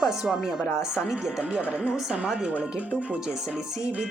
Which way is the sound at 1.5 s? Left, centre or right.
Right.